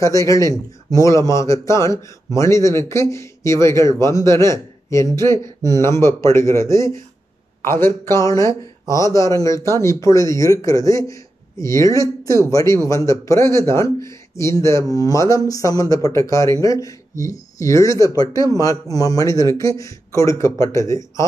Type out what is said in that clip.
கதைகளின் மூலமாகத்தான் மனிதனுக்கு இவைகள் வந்தன என்று நம்பப்படுகிறது. அதற்கான ஆதாரங்கள் தான் இப்பொழுது இருக்கிறது. எழுத்து வடிவு வந்த பிறகுதான் இந்த மதம் சம்பந்தப்பட்ட காரியங்கள் எழுதப்பட்டு மனிதனுக்கு கொடுக்கப்பட்டது.